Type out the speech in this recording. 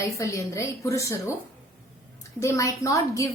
ಲೈಫಲ್ಲಿ ಅಂದ್ರೆ, ಈ ಪುರುಷರು, they might not give.